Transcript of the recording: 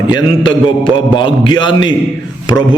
ఎంత గొప్ప భాగ్యాన్ని ప్రభు.